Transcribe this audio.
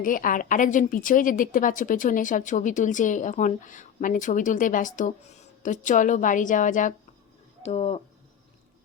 আর আরেকজন পিছিয়ে, ওই যে দেখতে পাচ্ছ পেছনে সব ছবি তুলছে এখন, মানে ছবি তুলতে ব্যস্ত। তো চলো বাড়ি যাওয়া যাক। তো।